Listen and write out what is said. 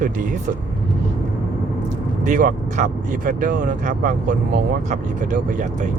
คือดีที่สุด ดีกว่าขับ e-pedal นะครับ บางคนมองว่าขับ e-pedal ประหยัดแต่